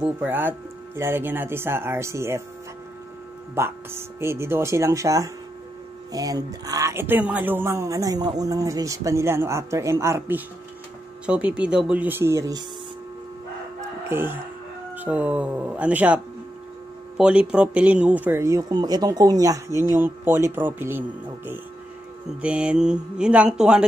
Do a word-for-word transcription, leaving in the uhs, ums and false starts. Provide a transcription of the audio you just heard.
Woofer at ilalagyan natin sa R C F box. Okay, di dose lang siya. And ah, ito yung mga lumang, ano, yung mga unang release pa nila, no, after M R P. So, P P W series. Okay. So, ano siya, polypropylene woofer. Yung, itong cone niya, yun yung polypropylene. Okay. And then, yun lang, two hundred.